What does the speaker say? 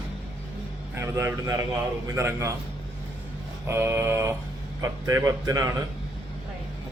ഞങ്ങളിതാ ഇവിടുന്ന് ഇറങ്ങുക, റൂമിൽ നിന്ന് ഇറങ്ങുക. 10:10-നാണ്.